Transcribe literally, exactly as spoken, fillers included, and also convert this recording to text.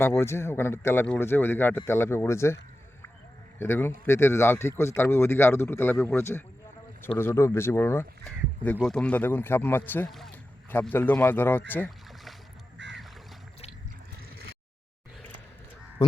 পড়েছে, ওখানে একটা তেলাপিয়া পড়েছে, ওইদিকে একটা তেলাপিয়া পড়েছে। এ দেখুন পেতে জাল ঠিক করছে, তারপর ওইদিকে আরও দুটো তেলাপিয়া পড়েছে, ছোটো ছোটো, বেশি বড় না। ওদিকে গৌতম দা দেখুন খ্যাপ মারছে, খ্যাপ জাল দিয়েও মাছ ধরা হচ্ছে।